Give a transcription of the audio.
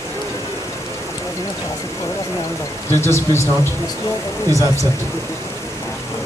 Judges, please note, is absent.